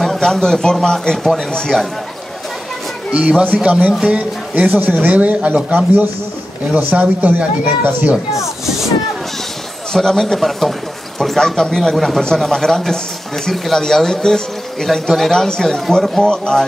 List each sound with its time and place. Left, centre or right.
0.0 s speech: centre
3.1 s speech: centre
4.6 s a man's voice: right
9.9 s a man's voice: centre